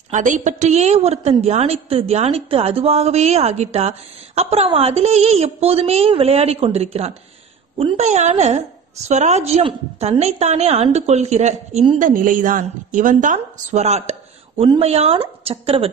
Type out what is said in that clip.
அதை பற்றியே ஒருத்தன் தியானித்து தியானித்து அதுவாகவே ஆகிட்டா அப்புறம் அவன் அதிலேயே எப்போதுமே விளையாடி கொண்டிருக்கிறான். உண்மையான ஸ்வராஜ்யம் தன்னைத்தானே ஆண்டு கொள்கிற இந்த நிலைதான். இவன்தான் ஸ்வராட், உண்மையான சக்கரவர்த்தி.